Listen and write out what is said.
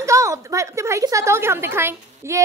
अपने भाई के साथ आओगे, हम दिखाएं। ये।